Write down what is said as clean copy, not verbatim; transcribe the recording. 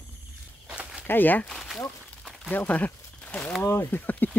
Cái gì vậy? Đâu hả? Trời ơi.